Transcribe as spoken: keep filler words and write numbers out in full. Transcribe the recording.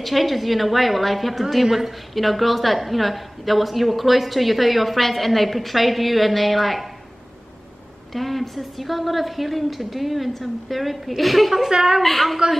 It changes you in a way. Well, like if you have to deal Oh, yeah. with, you know, girls that, you know, that was you were close to, you thought you were friends, and they betrayed you, and they like, damn sis, you got a lot of healing to do and some therapy. Fuck said I, I'm going.